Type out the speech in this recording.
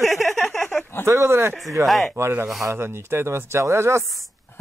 ということで、次はね、我らが原さんに行きたいと思います。じゃあお願いします。